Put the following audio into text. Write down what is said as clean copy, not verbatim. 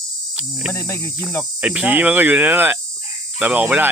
ไม่ได้ไม่เคยกินหรอก ไอ้ผีมันก็อยู่ในนั้นแหละแต่มันออกไม่ได้